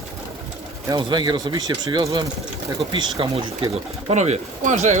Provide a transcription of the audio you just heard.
Ja ją z Węgier osobiście przywiozłem jako piszczka młodziutkiego. Panowie, Andrzeju,